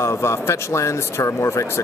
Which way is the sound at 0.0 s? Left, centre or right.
Left.